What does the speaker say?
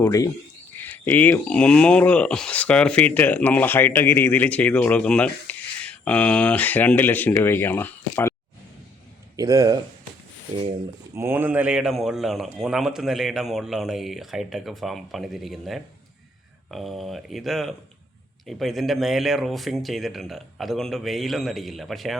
കൂടി ഈ 300 square feet നമ്മൾ ഹൈടെക് രീതിയിൽ ചെയ്ത് കൊടുക്കുന്ന 2 ലക്ഷം രൂപയ്ക്കാണ്. ഇത് ഈ 3 നിലയുടെ മുകളിലാണ്, മൂന്നാമത്തെ നിലയുടെ മുകളിലാണ് ഈ hi tech farm പണിതിരിക്കുന്നത്. ഇത് ഇപ്പോൾ ഇതിന്റെ മേലെ റൂഫിങ് ചെയ്തിട്ടുണ്ട്, അതുകൊണ്ട് വെയിലൊന്നും അടിക്കില്ല. പക്ഷേ.